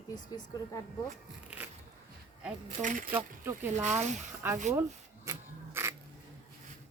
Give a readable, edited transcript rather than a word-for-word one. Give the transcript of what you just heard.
Piece piece করে কাটবো। একদম টকটকে লাল আগুন।